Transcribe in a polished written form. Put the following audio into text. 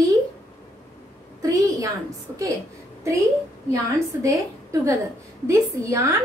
Three yarns. Okay, three yarns they together. This yarn.